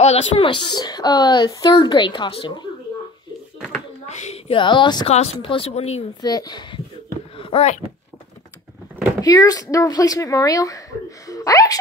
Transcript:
Oh, that's from my third grade costume. Yeah, I lost the costume, plus it wouldn't even fit. Alright. Here's the replacement Mario. I actually